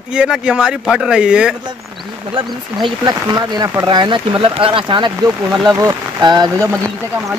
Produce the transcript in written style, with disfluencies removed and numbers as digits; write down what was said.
ये ना कि हमारी फट रही है। मतलब रिस्क भाई इतना खतरनाक लेना पड़ रहा है ना कि मतलब अगर अचानक जो मतलब जो बगीचे का मालिक।